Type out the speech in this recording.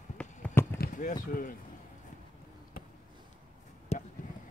Sehr schön. Ja.